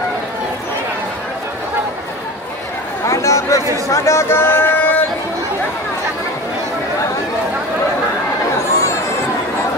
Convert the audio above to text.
Sandakan versus Sandakan.